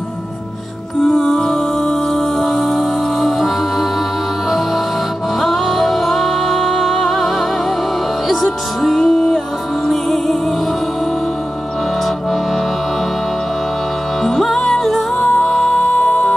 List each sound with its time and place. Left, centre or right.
1.1 s music: centre
5.4 s music: centre
14.2 s music: centre
15.7 s music: left